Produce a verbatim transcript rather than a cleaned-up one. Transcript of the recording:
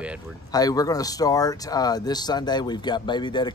Edward. Hey, we're gonna start uh, this Sunday. We've got baby dedication.